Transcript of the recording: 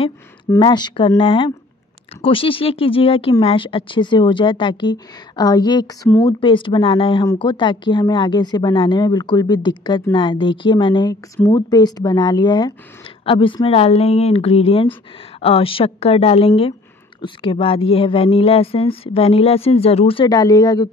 Mash करना है। कोशिश ये कीजिएगा कि मैश अच्छे से हो जाए, ताकि ये एक स्मूथ पेस्ट बनाना है हमको, ताकि हमें आगे से बनाने में बिल्कुल भी दिक्कत ना आए। देखिए मैंने एक स्मूथ पेस्ट बना लिया है। अब इसमें डाल लेंगे इंग्रेडिएंट्स। शक्कर डालेंगे, उसके बाद ये है vanilla essence. Vanilla essence ज़रूर से डालिएगा क्योंकि